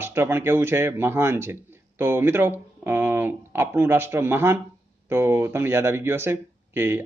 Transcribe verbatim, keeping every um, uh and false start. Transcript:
રાષ્ટ્ર પણ કેવું છે? મહાન છે. તો મિત્રો, આપણું રાષ્ટ્ર મહાન, તો તમને યાદ આવી ગયું હશે કે.